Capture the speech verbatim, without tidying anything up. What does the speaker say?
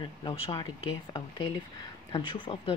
لو شعرك جاف أو تالف. هنشوف أفضل.